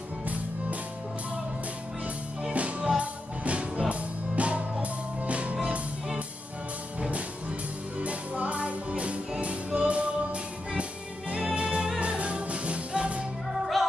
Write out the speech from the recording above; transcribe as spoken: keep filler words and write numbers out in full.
Clothes me with his love, his love, upholds me with his love. Then like an eagle he renews the vigor.